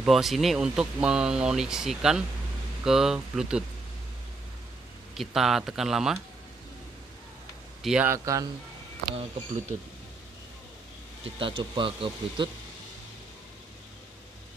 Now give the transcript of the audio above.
Bawah sini untuk mengoneksikan ke Bluetooth. Kita tekan lama, dia akan ke Bluetooth. Kita coba ke Bluetooth.